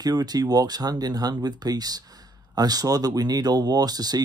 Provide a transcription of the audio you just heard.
Security walks hand in hand with peace. I saw that we need all wars to see.